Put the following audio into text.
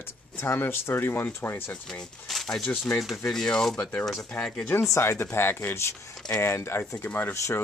Thomas3120 sent to me. I just made the video, but there was a package inside the package, and I think it might have showed.